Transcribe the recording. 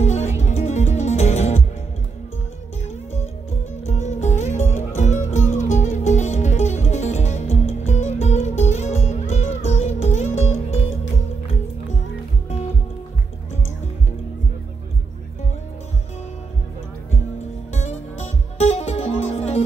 (no speech)